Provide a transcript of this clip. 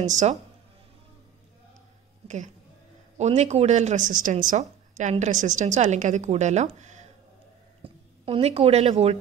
Okay, ഒന്നിൽ കൂടുതൽ റെസിസ്റ്റൻസോ രണ്ട് റെസിസ്റ്റൻസോ അല്ലെങ്കിൽ അത് കൂടുതലോ ഒന്നിൽ കൂടുതൽ.